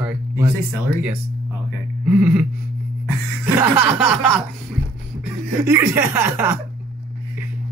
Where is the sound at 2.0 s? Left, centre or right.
Centre.